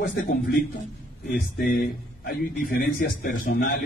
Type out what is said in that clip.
Este conflicto, hay diferencias personales.